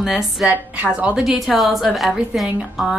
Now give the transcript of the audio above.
This that has all the details of everything on.